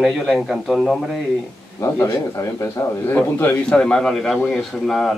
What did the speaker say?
Ellos les encantó el nombre y... No, está bien pensado. Desde ese punto de vista, además, la Ley Darwin es una